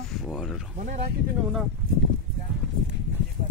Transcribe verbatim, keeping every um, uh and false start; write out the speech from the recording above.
भने राखिदिनु हुन।